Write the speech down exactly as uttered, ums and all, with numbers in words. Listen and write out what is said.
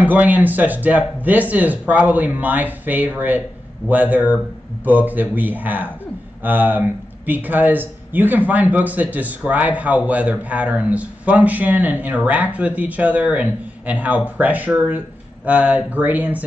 Going in such depth, this is probably my favorite weather book that we have, um, because you can find books that describe how weather patterns function and interact with each other, and, and how pressure uh, gradients.